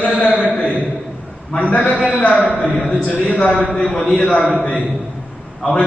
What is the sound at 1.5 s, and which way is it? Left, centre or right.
A man's voice, left.